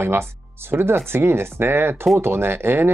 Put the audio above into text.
います。それでは次にですね、とうとうね、ANA